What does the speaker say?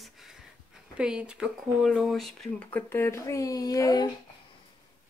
Pe aici, pe acolo și prin bucătărie.